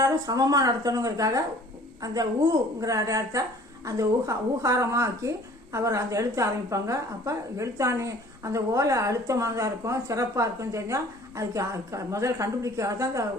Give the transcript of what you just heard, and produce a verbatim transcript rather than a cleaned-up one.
எல்லாரும் சமமாக நடத்தணுங்கிறதுக்காக அந்த ஊங்கிற அடையாளத்தை அந்த ஊகா ஊகாரமாக ஆக்கி அவர் அந்த எழுத்த ஆரம்பிப்பாங்க. அப்போ எழுத்தாணி அந்த ஓலை அழுத்தமானதாக இருக்கும், சிறப்பாக இருக்கும்னு தெரிஞ்சால் அதுக்கு முதல் கண்டுபிடிக்காத அந்த.